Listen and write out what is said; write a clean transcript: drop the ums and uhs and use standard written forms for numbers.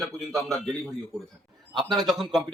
পর্যন্ত আমরা ডেলিভারিও করে থাকি। আপনারা যখন কম্পিউটার